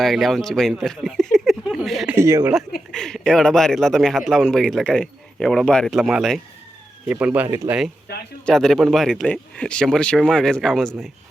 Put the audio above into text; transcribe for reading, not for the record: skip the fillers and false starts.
लागली आमची बहीण तर. एवढा एवढा भारीतला आता मी हात लावून बघितला काय, एवढा भारीतला माल आहे. हे पण भारीतला आहे, चादरे पण भारीतले. 100 शिवाय मागायचं कामच नाही.